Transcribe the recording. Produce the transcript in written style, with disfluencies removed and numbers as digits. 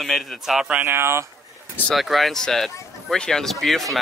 Made it to the top right now. So like Ryan said, we're here on this beautiful